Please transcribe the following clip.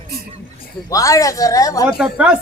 வாழகர. ஒருத்த பேச.